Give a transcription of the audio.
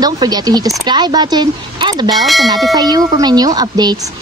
Don't forget to hit the subscribe button and the bell to notify you for my new updates.